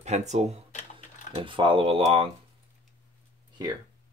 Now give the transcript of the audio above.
Pencil and follow along here.